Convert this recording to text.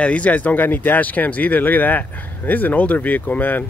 Yeah, these guys don't got any dash cams either. Look at that. This is an older vehicle, man.